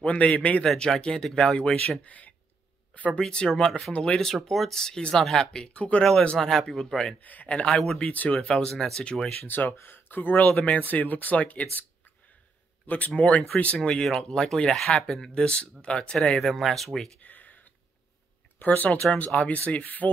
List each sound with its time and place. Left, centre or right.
0.0 s speech: left
2.9 s a sound: left
3.2 s speech: centre
6.2 s speech: centre
7.2 s speech: left
7.8 s speech: centre
8.1 s speech: left; by 9.3 s centre
9.4 s speech: left
12.8 s speech: left; by 17.1 s centre
17.2 s a sound: left
18.6 s speech: left